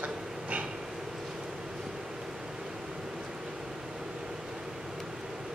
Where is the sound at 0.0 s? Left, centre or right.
Right.